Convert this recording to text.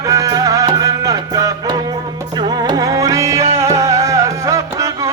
دیال نہ کبہو چوریا ستگر۔